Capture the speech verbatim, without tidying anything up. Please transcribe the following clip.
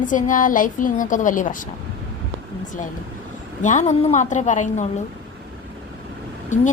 വെച്ച് കഴിഞ്ഞാൽ ലൈഫിൽ നിങ്ങൾക്കത് വലിയ പ്രശ്നം. മനസ്സിലായില്ലേ? ഞാനൊന്ന് മാത്രമേ പറയുന്നുള്ളൂ. ഇങ്ങനെ.